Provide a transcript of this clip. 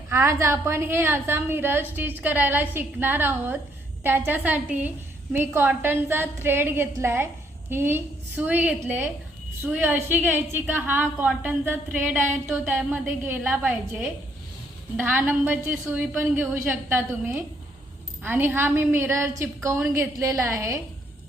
आज आपण हे असा मिरर स्टिच करायला शिकणार आहोत. त्याच्यासाठी मी कॉटनचा थ्रेड घेतलाय, ही सुई घेतले. सुई अशी घ्यायची का हा कॉटनचा थ्रेड आहे तो त्यामध्ये गेला पाहिजे. 10 नंबरची सुई पण घेऊ शकता तुम्ही. आणि हा मी मिरर चिपकवून घेतलेला आहे.